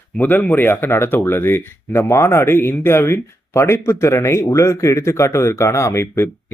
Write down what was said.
முதல் முறையாக நடத்த உள்ளது. இந்த மாநாடு இந்தியாவின் படைப்பு திறனை உலகுக்கு எடுத்துக்காட்டுவதற்கான அமைப்பு.